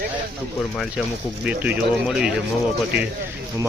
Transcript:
Super માલ છે. અમુક બેતું જોવા મળ્યું છે. મવાપતિ.